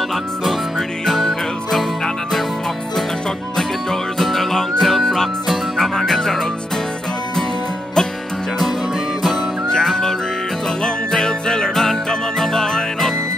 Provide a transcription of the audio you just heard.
Docks, those pretty young girls come down in their flocks with their short-legged drawers and their long-tailed frocks. Come on, get your oats, son. Hop, jamboree, hop, jamboree, it's a long-tailed sailor man coming up behind. Up.